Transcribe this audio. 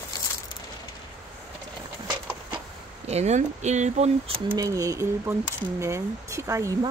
얘는 일본 춘맹이에요. 일본 춘맹. 키가